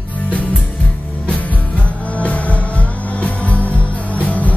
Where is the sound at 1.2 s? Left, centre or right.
Left.